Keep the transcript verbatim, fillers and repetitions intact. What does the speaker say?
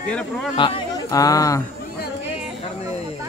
Ah, ah.